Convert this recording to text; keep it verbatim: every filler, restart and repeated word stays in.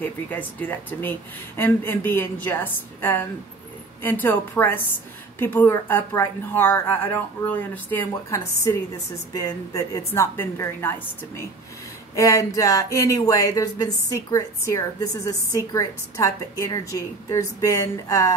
For you guys to do that to me and, and be unjust um, and to oppress people who are upright in heart. I, I don't really understand what kind of city this has been, but it's not been very nice to me. And uh, anyway, there's been secrets here. This is a secret type of energy. There's been uh,